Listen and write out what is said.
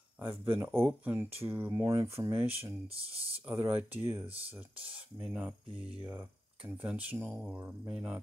I've been open to more information, other ideas that may not be conventional or may not.